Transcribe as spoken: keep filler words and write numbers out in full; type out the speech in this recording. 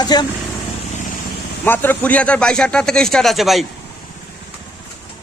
আছে মাত্র কুড়ি হাজার বাইশ হাজার টাকা থেকে স্টার্ট আছে বাইক।